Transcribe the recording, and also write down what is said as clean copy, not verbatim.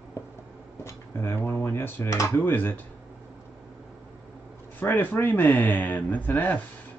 Got that 101 yesterday. Who is it? Freddie Freeman. That's an F.